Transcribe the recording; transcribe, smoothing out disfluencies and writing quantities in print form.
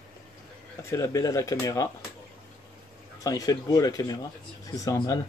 A fait la belle à la caméra. Enfin, il fait le beau à la caméra, parce que c'est un mâle.